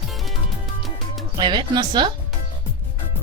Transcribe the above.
Evet, nasıl?